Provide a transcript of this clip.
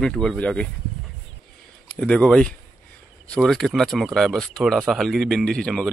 अपनी ट्यूबवेल पे जाके। ये देखो भाई सूरज कितना चमक रहा है, बस थोड़ा सा हल्की सी बिंदी सी चमक रही।